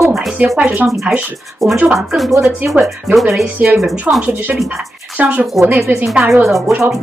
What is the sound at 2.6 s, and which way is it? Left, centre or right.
Speech, right.